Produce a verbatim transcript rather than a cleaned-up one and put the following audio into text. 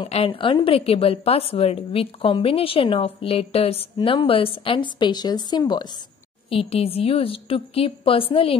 And unbreakable password with combination of letters, numbers and special symbols. It is used to keep personal.